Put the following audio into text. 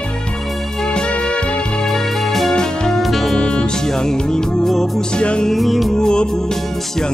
我不想你，我不想你，我不想。